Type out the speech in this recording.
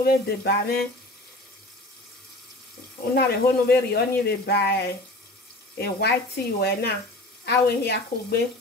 Vbe deba mwẹ, u na vbe ho ne u vbe rhie ọnii vbe ba white ruẹ na, a wẹ hia kugbe.